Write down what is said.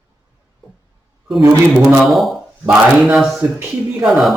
그럼 여기 뭐 남어? 마이너스 PB가 남아.